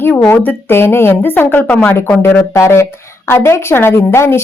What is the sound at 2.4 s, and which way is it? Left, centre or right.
A woman's voice, left.